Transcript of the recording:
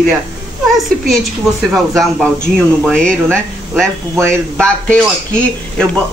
Um recipiente que você vai usar, um baldinho no banheiro, né? Levo pro banheiro, bateu aqui, eu